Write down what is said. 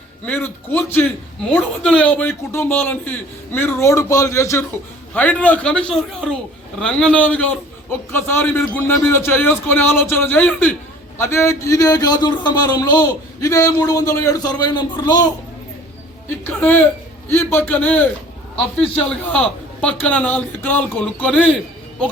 మీరు కూల్చి 350 కుటుంబాలని మీరు రోడ్డు పాలు చేశారు. హైడ్రా కమిషనర్ గారు రంగనాథ్ గారు ఒక్కసారి మీరు గుండె మీద చేసుకొని ఆలోచన చేయండి. ఇదే గాజుల రామారంలో ఇదే 307 సర్వే నంబర్లో ఇక్కడే ఈ పక్కనే అఫీషియల్ గా పక్కన 4 ఎకరాలు కొనుక్కొని.